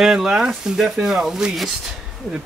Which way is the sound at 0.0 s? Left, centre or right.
Centre.